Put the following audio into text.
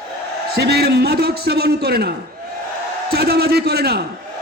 শিবির মাদক সেবন করে না, চাঁদাবাজি করে না।